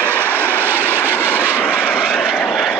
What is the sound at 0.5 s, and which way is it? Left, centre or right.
Vehicle, right.